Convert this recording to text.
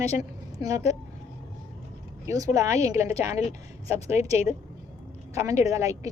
നിങ്ങൾക്ക് യൂസ്ഫുൾ ആയി എങ്കിൽ എന്റെ ചാനൽ സബ്സ്ക്രൈബ് ചെയ്ത് കമന്റ് ഇടുക, ലൈക്ക്.